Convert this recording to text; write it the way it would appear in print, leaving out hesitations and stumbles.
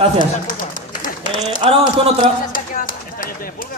Gracias. Ahora vamos con otra.